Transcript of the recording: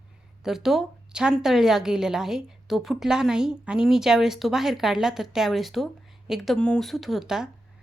तर तो छान तळला गेलेला आहे, तो फुटला नाही आणि मी ज्यावेळेस तो बाहेर काढला तर त्यावेळेस तो एकदम मऊसूत होता.